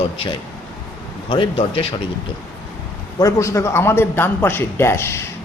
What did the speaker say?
দরজায়। ঘরের দরজায় সঠিক উত্তর। পরের প্রশ্ন দেখো, আমাদের ডান পাশে ড্যাশ।